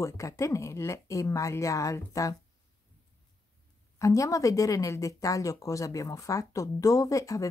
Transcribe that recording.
Catenelle e maglia alta. Andiamo a vedere nel dettaglio cosa abbiamo fatto, dove avevamo.